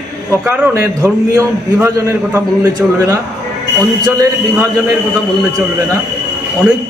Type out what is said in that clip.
অকারণে ধর্মীয় বিভাজনের কথা বললে চলবে না, অঞ্চলের বিভাজনের কথা বললে চলবে না। অনৈক্য।